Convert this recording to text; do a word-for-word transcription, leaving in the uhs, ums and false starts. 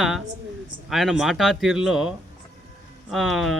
ఆయన మాటా తీరులో. ఆ,